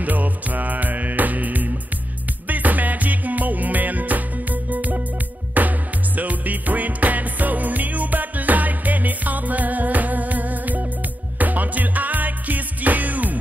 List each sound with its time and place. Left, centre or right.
0.0 s music: right